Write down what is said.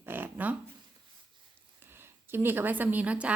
8 เนาะ คลิปนี้ก็ไว้ส่ำนี้เนาะจ้า